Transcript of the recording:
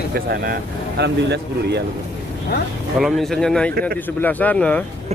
Ke sana, alhamdulillah 10 rial. Kalau misalnya naiknya di sebelah sana.